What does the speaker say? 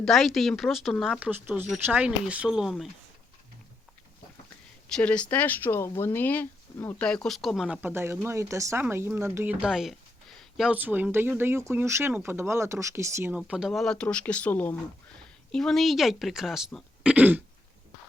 Дайте їм просто-напросто звичайної соломи. Через те, що вони, ну, та як оскома нападає, одно і те саме їм надоїдає. Я от своїм даю конюшину, подавала трошки сіно, подавала трошки солому. І вони їдять прекрасно.